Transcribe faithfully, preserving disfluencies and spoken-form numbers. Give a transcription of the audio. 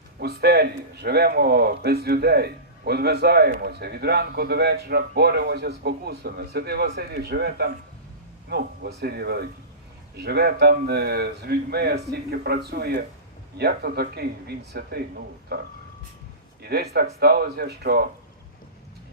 В пустелі, живемо без людей, подвизаємося, від ранку до вечора боремося з покусами. Святий Василій живе там, ну, Василій Великий, живе там е, з людьми, стільки працює. Як то такий він святий? Ну, так. І десь так сталося, що